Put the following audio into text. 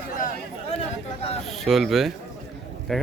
চলবে।